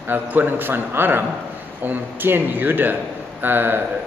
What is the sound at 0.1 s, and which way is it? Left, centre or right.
A man's voice, right.